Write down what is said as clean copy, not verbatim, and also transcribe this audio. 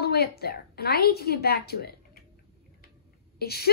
The way up there, and I need to get back to it. It should.